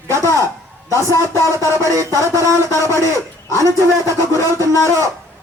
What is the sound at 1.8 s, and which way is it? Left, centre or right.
A man's voice, right.